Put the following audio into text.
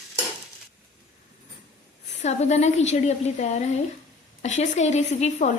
साबुदाणा खिचडी आपली तयार आहे. असेच काही रेसिपी फॉलो.